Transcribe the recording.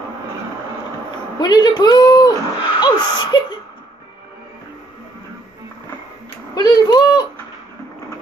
Winnie the Pooh! Oh shit! Winnie the Pooh!